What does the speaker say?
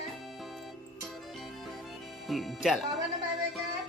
चला. बाबांना bye bye कर.